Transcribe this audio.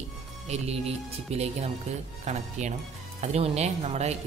LED ചിപ്പിലേക്ക് നമുക്ക് connect ചെയ്യണം. അതിനു മുന്നേ നമ്മുടെ